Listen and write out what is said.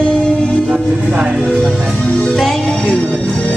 Thank you.